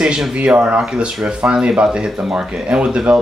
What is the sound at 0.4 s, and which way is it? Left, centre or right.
Speech, right.